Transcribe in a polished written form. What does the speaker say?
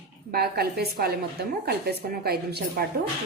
బాగా కలిపేసుకోవాలి. మొత్తము కలిపేసుకొని ఒక 5 నిమిషాల పాటు.